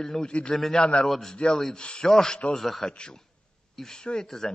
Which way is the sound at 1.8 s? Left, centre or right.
Left.